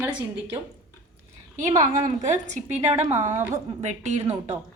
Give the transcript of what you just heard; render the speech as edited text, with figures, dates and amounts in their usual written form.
നിങ്ങൾ ചിന്തിക്കും. ഈ മാങ്ങ നമുക്ക് ചിപ്പീന്റെ അവിടെ മാവ് വെട്ടിയിരുന്നു കേട്ടോ.